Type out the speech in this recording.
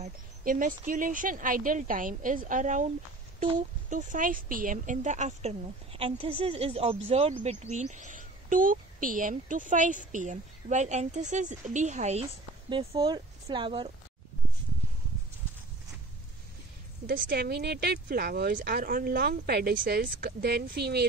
Emasculation ideal time is around 2 to 5 pm in the afternoon. Anthesis is observed between 2 pm to 5 pm, while anthesis dehisces before flower. The staminated flowers are on long pedicels than female.